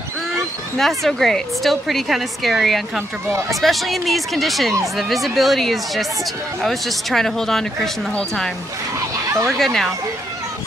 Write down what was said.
Not so great. Still pretty kind of scary, uncomfortable, especially in these conditions. The visibility is just, I was just trying to hold on to Christian the whole time, but we're good now.